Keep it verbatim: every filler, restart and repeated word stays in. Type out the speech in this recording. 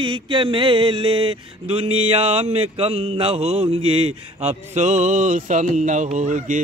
के मेले दुनिया में कम न होंगे, अफसोस हम न होंगे.